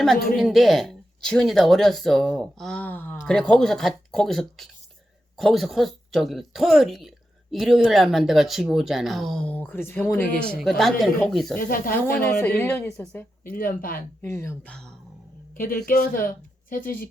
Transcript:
만 둘인데 지은이 다 어렸어. 아. 그래 거기서 저기 토요일 일요일 날만 내가 집에 오잖아. 그래서 병원에 계시니까. 그 딴 때는 거기 있었어. 4살 5살 애들 병원에서 1년 있었어요? 1년 반. 1년 반. 걔들 깨워서 세수시.